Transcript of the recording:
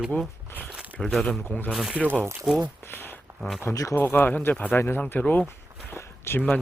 별다른 공사는 필요가 없고 건축허가가 현재 받아 있는 상태로 집만.